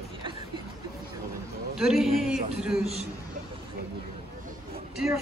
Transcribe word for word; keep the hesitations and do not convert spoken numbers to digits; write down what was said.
Дорогі друзі, dear.